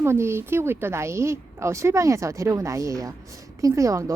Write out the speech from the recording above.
할머니 키우고 있던 아이 실방에서 데려온 아이예요. 핑크 여왕.